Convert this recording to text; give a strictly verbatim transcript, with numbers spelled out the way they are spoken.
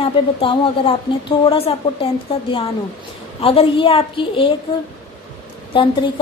यहाँ पे बताऊं, अगर आपने थोड़ा सा आपको टेंथ का ध्यान हो, अगर ये आपकी एक तंत्रिका।